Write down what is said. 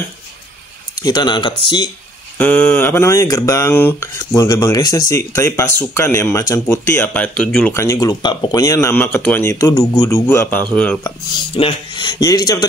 Kita angkat si apa namanya, gerbang, bukan gerbang Kaisar sih, tapi pasukan ya, macan putih apa itu julukannya gue lupa. Pokoknya nama ketuanya itu Dugu Dugu apa gue lupa. Nah, jadi di chapter